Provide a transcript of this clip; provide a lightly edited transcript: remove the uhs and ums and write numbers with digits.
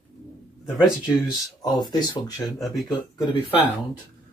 The residues of this function are going to be found